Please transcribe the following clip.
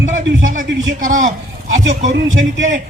15 दिवसाला 150 करा, असं करून सनी ते.